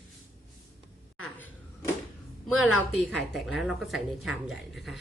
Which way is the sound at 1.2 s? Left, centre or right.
Centre.